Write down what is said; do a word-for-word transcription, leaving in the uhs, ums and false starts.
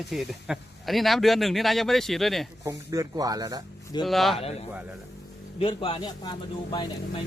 ฉีด อันนี้น้ำเดือนหนึ่งนี่นะยังไม่ได้ฉีดเลยเนี่ย คงเดือนกว่าแล้วนะ เดือนกว่าแล้ว เดือนกว่าแล้วล่ะ เดือนกว่าเนี่ยพามาดูใบเนี่ยทำไม